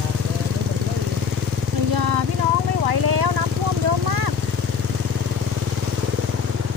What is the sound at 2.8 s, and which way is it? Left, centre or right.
Vehicle, right.